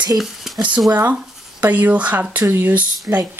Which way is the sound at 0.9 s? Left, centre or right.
Right.